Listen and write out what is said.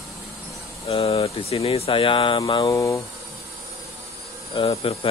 Di sini saya mau berbagi.